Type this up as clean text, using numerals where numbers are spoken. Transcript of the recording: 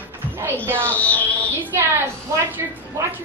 No, you don't. You just gotta watch your.